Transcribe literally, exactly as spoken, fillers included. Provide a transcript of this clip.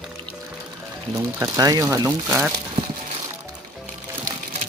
Halungkat tayo, halungkat.